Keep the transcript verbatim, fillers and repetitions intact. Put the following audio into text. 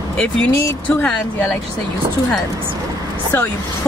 If you need two hands, yeah, like she said, use two hands. So you